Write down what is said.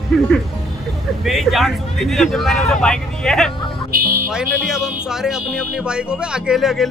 मेरी जान सूख गई थी जब मैंने उसे बाइक दी है। फाइनली अब हम सारे अपनी अपनी बाइकों पे अकेले अकेले।